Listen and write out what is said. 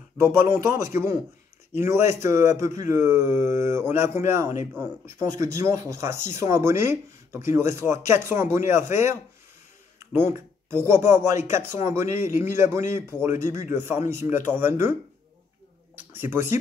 Dans pas longtemps, parce que bon, il nous reste un peu plus de... On est à combien? Je pense que dimanche, on sera à 600 abonnés. Donc il nous restera 400 abonnés à faire. Donc pourquoi pas avoir les 400 abonnés, les 1000 abonnés pour le début de Farming Simulator 22. C'est possible.